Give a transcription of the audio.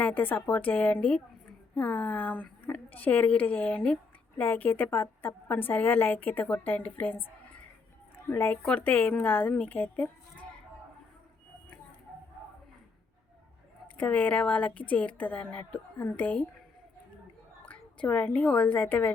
అయితే సపోర్ట్ చేయండి, షేర్ గిట చేయండి, లైక్ అయితే తప్పనిసరిగా లైక్ అయితే కొట్టండి ఫ్రెండ్స్. లైక్ కొడితే ఏం కాదు మీకైతే, ఇంకా వేరే వాళ్ళకి చేరుతుంది అన్నట్టు అంతే. చూడండి హోల్స్ అయితే.